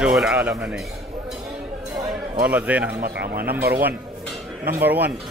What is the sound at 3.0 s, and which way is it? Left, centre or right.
Speech, right.